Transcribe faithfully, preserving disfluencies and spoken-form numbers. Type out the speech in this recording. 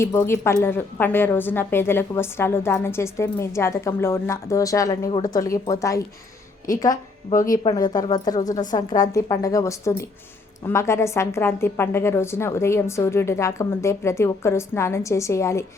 ఈ భోగి పళ్ళ పండుగ రోజున పేదలకు వస్త్రాలు దానం చేస్తే మీ జాతకంలో ఉన్న దోషాలన్నీ కూడా తొలగిపోతాయి. ఇక భోగి పండుగ తర్వాత రోజున సంక్రాంతి పండుగ వస్తుంది. మకర సంక్రాంతి పండుగ రోజున ఉదయం సూర్యుడు రాకముందే ప్రతి ఒక్కరూ స్నానం చేసేయాలి.